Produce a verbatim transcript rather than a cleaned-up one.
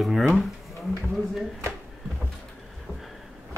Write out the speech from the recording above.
Living room.